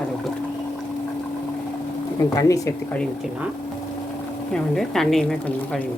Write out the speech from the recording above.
அதை போட்டு கொஞ்சம் தண்ணி சேர்த்து கழுவி ஊற்றிடலாம். இதை வந்து தண்ணியுமே கொஞ்சம் கழுவி.